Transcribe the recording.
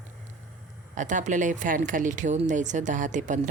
आता आपल्याला हे फॅनखाली ठेवून द्यायचं 10 ते 15.